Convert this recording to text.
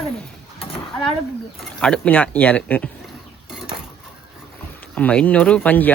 அடுப்பு ஞாயிறு இருக்கு. ஆமாம், இன்னொரு பஞ்சு.